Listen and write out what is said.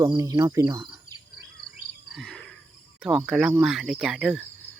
วงนี้เนาะพี่น้อง ทองกำลังมาเด้อจ้าเด้อ